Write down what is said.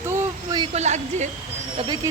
তো ইকো লাগছে। তবে কি।